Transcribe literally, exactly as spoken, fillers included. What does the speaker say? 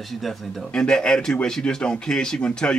She's definitely dope. And that attitude where she just don't care. She gonna tell you.